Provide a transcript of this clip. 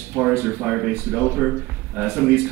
Parse or Firebase Developer. Some of these